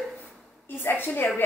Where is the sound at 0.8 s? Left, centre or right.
Left.